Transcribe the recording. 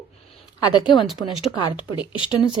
ಅದಕ್ಕೆ 1 ಸ್ಪೂನಷ್ಟು ಖಾರದ ಪುಡಿ. ಇಷ್ಟನ್ನು.